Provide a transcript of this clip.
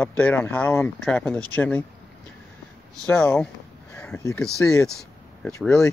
Update on how I'm trapping this chimney. So you can see it's really